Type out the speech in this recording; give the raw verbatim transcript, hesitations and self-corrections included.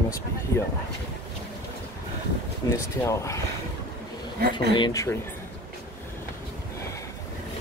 Must be here in this tower from the entry.